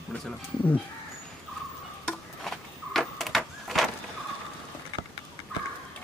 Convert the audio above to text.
चलो।